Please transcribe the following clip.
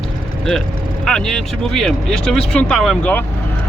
A, nie wiem, czy mówiłem, jeszcze wysprzątałem go.